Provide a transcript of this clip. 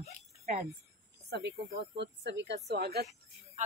Friends, सभी को बहुत बहुत सभी का स्वागत।